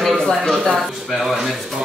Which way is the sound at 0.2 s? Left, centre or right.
Centre.